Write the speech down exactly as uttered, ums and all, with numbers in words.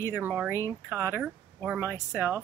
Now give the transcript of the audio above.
Either Maureen Cotter or myself.